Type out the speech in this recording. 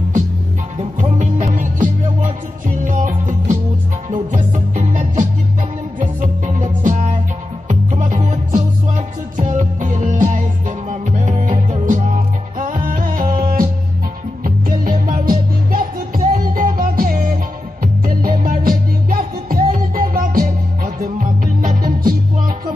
Them come in a me area want to kill off the youth. No dress up in a jacket and them dress up in a tie. Come a courthouse want to tell real lies, them a murderer. Tell them already, we have to tell them again. Tell them already, we have to tell them again. Cause them a green at them cheap want come.